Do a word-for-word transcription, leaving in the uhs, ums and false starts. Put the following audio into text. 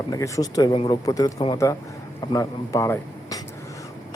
আপনাকে সুস্থ এবং রোগ প্রতিরোধ ক্ষমতা আপনার বাড়ায়।